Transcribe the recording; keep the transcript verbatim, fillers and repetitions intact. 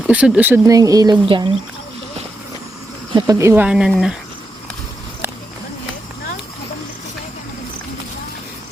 Usod-usod na yung ilog dyan. Napag-iwanan na.